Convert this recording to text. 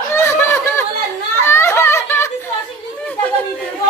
Wala na. Dishwashing liquid gagamitin ko.